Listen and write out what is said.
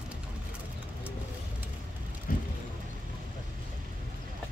(no speech)